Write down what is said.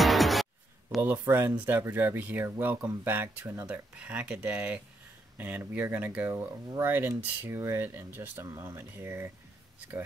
Lola friends, Dapper Draby here. Welcome back to another Pack a Day, and we are going to go right into it in just a moment here. Let's go